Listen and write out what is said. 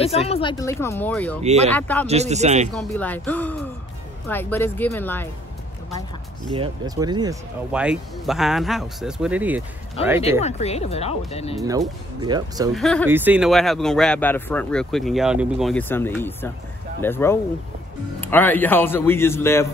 It's almost like the Lincoln Memorial. Yeah, but I thought maybe this is going to be like, but it's giving like the White House. Yep, that's what it is. A white behind house. That's what it is. Oh, they weren't creative at all with that name. Nope. Yep. So we seen the White House. We're going to ride by the front real quick, and you all, then we're going to get something to eat. So let's roll. All right, you all. So we just left.